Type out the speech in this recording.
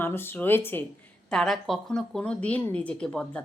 মানুষ রয়েছে, তারা কখনো কোনো দিন নিজেকে বদলাতে।